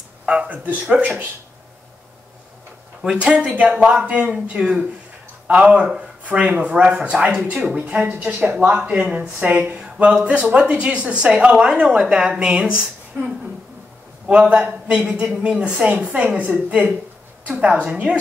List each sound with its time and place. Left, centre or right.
0.2 s speech: right
3.0 s speech: centre
8.4 s speech: right
8.6 s speech: right
9.8 s a sound: centre
10.2 s speech: right
14.2 s a man's voice: centre